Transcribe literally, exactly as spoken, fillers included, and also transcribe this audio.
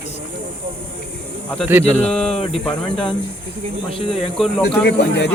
आतां तेजेर डिपार्टमेंटान मातशें हें करून लोकांक.